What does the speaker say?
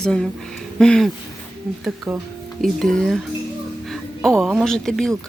Така ідея. О, а може, ти білка?